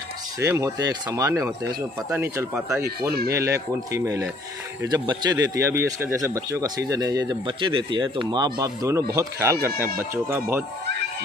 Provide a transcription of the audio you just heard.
Same होते हैं, एक सामान्य होते हैं, इसमें पता नहीं चल पाता है कि कौन मेल है कौन फीमेल है। ये जब बच्चे देती है, अभी इसका जैसे बच्चों का सीज़न है, ये जब बच्चे देती है तो माँ बाप दोनों बहुत ख्याल करते हैं बच्चों का, बहुत।